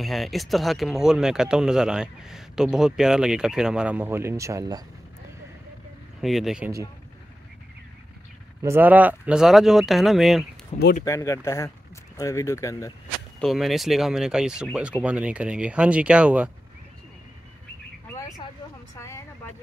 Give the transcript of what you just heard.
हैं। इस तरह के माहौल मैं कहता हूँ नज़र आएँ तो बहुत प्यारा लगेगा फिर हमारा माहौल इंशाअल्लाह। ये देखें जी, नज़ारा जो होता है ना मेन, वो डिपेंड करता है वीडियो के अंदर। तो मैंने इसलिए कहा, मैंने कहा इसको बंद नहीं करेंगे। हाँ जी, क्या हुआ? हमारे साथ जो हमसाए हैं ना बाजी।